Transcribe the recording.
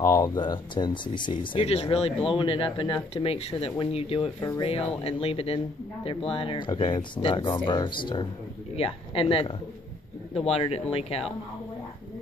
All the 10 cc's. You're just really blowing it up enough to make sure that when you do it for real and leave it in their bladder. Okay, it's not going to burst or... Yeah, and that the water didn't leak out.